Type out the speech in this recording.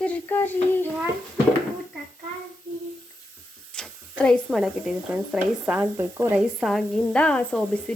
ತರಕಾರಿ. Rice ಮಾಡೋಕ್ಕಿಟ್ಟಿದ್ದೀನಿ friends. Rice ಆಗಬೇಕು. Rice ಆಗಿಂದ ಸೊ ಬಿಸಿ.